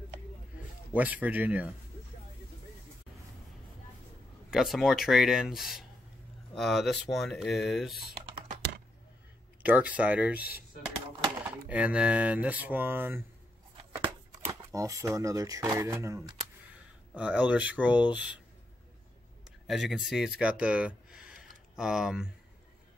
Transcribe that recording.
West Virginia. Got some more trade-ins. This one is Darksiders. And then this one, also another trade-in. Elder Scrolls. As you can see, it's got the